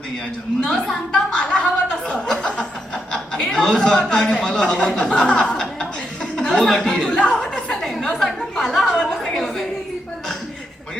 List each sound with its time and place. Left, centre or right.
0.7 s speech: centre
7.1 s chuckle: left
7.3 s a sound: centre